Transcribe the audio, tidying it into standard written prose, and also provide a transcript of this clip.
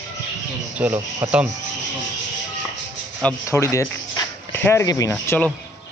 चलो ख़त्म, अब थोड़ी देर ठहर के पीना। चलो।